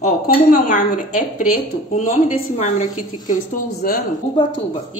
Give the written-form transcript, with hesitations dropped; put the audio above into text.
Ó, como o meu mármore é preto, o nome desse mármore aqui que eu estou usando, Ubatuba. E